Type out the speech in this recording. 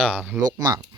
รกมาก